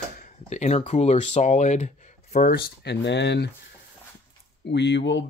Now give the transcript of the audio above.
The intercooler solid first, and then we will